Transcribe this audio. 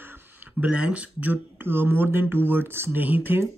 Blanks जो more than 2 words नहीं थे।